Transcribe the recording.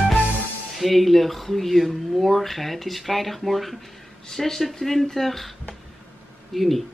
Hele goede morgen. Het is vrijdagmorgen 26 juni.